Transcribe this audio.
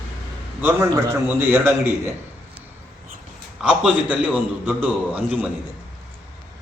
Government bus stand ಮುಂದೆ ಎರಡು ಅಂಗಡಿ ಇದೆ. ಆಪೋಸಿಟಲ್ಲಿ ಒಂದು ದೊಡ್ಡ ಅಂಜುಮನ್ ಇದೆ.